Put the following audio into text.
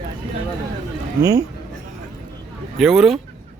ఏ ఊరు?